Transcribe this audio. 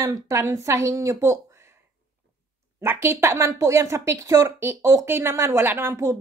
Plansahin nyo po. Nakita man po yan sa picture, okay naman. Wala naman po.